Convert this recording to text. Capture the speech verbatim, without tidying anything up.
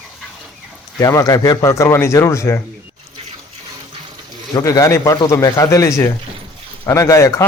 કે આમાં કાંઈ ફેરફાર કરવાની જરૂર છે. જોકે ગાની પાટો તો મેં ખાધેલી છે અને ગાયે.